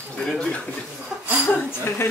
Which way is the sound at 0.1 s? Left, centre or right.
Centre.